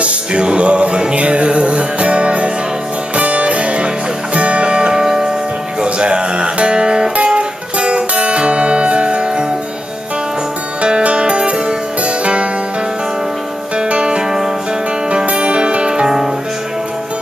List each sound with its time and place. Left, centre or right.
0.0 s music: right
5.9 s music: right
10.8 s music: right
13.8 s music: right
15.3 s music: right